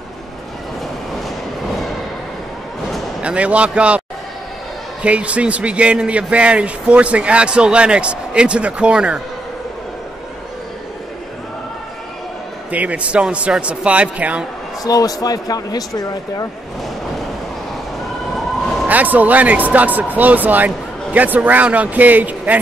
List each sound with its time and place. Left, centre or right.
3.2 s a man's voice: centre
5.0 s a man's voice: centre
12.7 s a man's voice: centre
14.8 s speech: left
18.9 s speech: centre